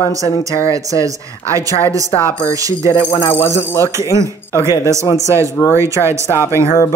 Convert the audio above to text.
I'm sending Tara. It says, I tried to stop her. She did it when I wasn't looking. Okay, this one says, Rory tried stopping her, but